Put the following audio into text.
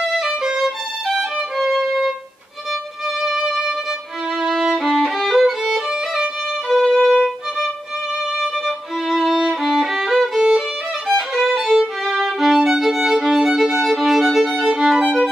(no speech)